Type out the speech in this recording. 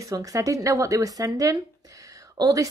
One because I didn't know what they were sending. All this.